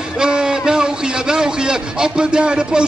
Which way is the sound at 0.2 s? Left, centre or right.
Centre.